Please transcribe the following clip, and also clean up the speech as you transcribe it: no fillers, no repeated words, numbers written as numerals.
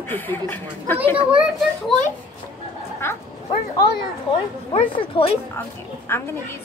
The biggest one. Alina, where's your toys? Huh? Where's all your toys? Where's your toys? Okay. I'm gonna use.